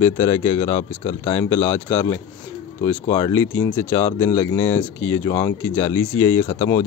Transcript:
बेहतर है कि अगर आप इसका टाइम पे इलाज कर लें तो इसको हार्डली 3 से 4 दिन लगने हैं। इसकी ये जो आँख की जाली सी है ये ख़त्म हो।